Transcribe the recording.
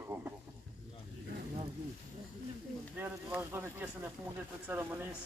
Faleminderit, vazhdojmë me pjesën e fundit të ceremonisë.